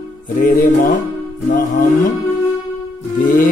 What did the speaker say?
रे रे मा न हम।